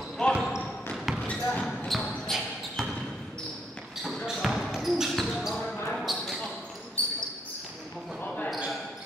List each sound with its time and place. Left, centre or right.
0.3 s a sound: centre
0.9 s basketball bounce: centre
1.2 s basketball bounce: centre
1.9 s basketball bounce: centre
4.0 s basketball bounce: centre
7.0 s basketball bounce: centre